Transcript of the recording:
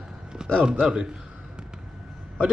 That'll do. I